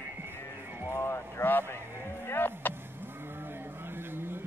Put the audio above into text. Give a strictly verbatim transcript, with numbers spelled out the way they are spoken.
Two, one, dropping. Yep.